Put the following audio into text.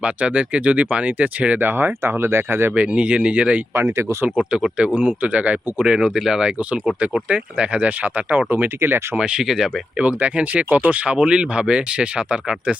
বাচ্চাদেরকে যদি পানিতে ছেড়ে দেওয়া হয় তাহলে দেখা যাবে নিজে নিজেরাই পানিতে গোসল করতে করতে উন্মুক্ত জায়গায় পুকুরে নদী নালায় গোসল করতে করতে দেখা যায় সাঁতারটা অটোমেটিক্যালি এক সময় শিখে যাবে। এবং দেখেন সে কত সাবলীলভাবে সে সাঁতার কাটতেছে।